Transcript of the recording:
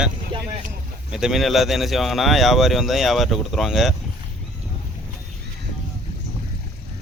மித்த மீன் எல்லாத்தையும் என்ன செய்வாங்கன்னா வியாபாரி வந்தால் வியாபாரிட்ட கொடுத்துருவாங்க.